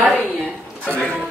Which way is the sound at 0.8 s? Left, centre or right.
Left.